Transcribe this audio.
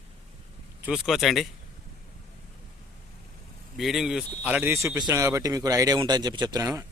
చూసుకోవచ్చండి. Building views already తీసి చూపిస్తున్నాను కాబట్టి మీకు ఐడియా ఉంటుందని చెప్పి చెప్తున్నాను.